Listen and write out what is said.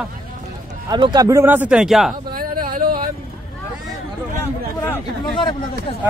आप लोग का वीडियो बना सकते हैं क्या?